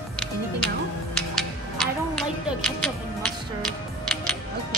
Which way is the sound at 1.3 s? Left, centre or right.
Centre.